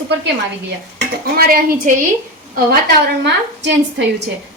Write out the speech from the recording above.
ઉપર કેમ આવી ગયા? તો અમારે અહીં છે એ વાતાવરણમાં ચેન્જ થયું છે.